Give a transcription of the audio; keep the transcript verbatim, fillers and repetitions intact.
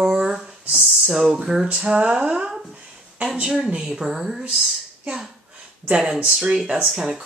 Soaker tub and your neighbors. Yeah, dead end street. That's kind of